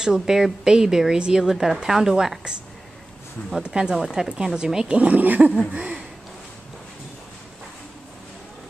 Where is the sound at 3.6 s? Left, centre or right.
Centre.